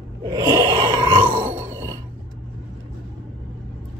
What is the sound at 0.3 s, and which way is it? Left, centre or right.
Groan, centre.